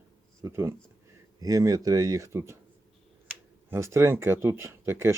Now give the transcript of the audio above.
Тут он, геометрія їх тут гостренька, а тут таке.